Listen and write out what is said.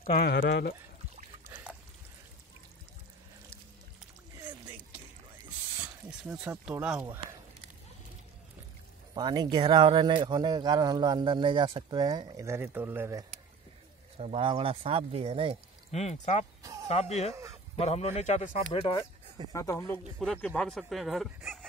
कहाँ है हरा वाला? ये देखिए गाइस, इसमें सब तोड़ा हुआ है। पानी गहरा होने के कारण हम लोग अंदर नहीं जा सकते हैं, इधर ही तोड़ ले रहे हैं। इसमें बड़ा बड़ा सांप भी है। नहीं? सांप भी है, पर हम लोग नहीं चाहते सांप भेंट है ना, तो हम लोग कूद के भाग सकते हैं घर।